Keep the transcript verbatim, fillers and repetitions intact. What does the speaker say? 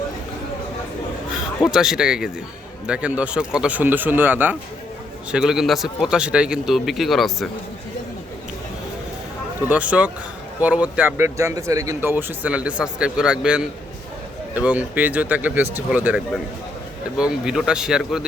পঁচাশি টাকা কেজি। দেখেন দর্শক, কত সুন্দর সুন্দর আদা, সেগুলো কিন্তু আজকে পঁচাশি টাকায় কিন্তু বিক্রি করা হচ্ছে। তো দর্শক, পরবর্তী আপডেট জানতে চাইলে কিন্তু অবশ্যই চ্যানেলটি সাবস্ক্রাইব করে রাখবেন এবং পেজ হয়ে থাকলে পেজটি ফলো দিয়ে রাখবেন এবং ভিডিওটা শেয়ার করে।